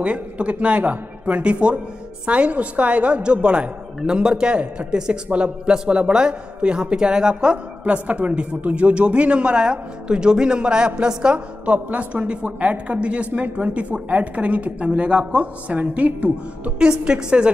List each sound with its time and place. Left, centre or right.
0.0 s a woman's voice: right